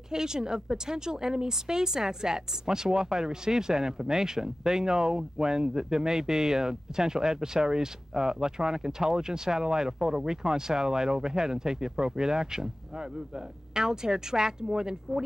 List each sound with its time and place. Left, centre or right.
0.1 s speech: right